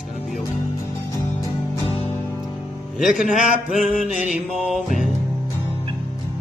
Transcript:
Gonna be okay. It can happen any moment.